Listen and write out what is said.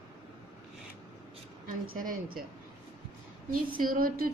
5.5 inch. ഇനി 0 to